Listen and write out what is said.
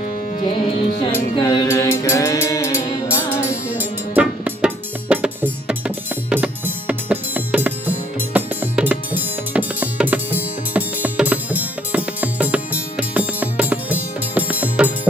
Jai Shankar Kailash.